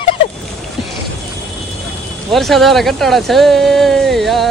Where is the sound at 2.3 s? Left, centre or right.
Centre.